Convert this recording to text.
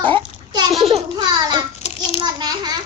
แกะมาทุกห่อละจะกินหมดไหมฮะ